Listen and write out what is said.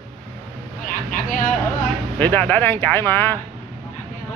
Thì đã đang chạy mà.